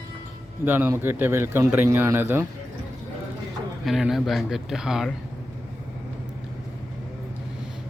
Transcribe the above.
ഇതാണ് നമുക്ക് കിട്ടിയ welcome drink ആണിത്. അങ്ങനെയാണ് ബാങ്കറ്റ് ഹാൾ.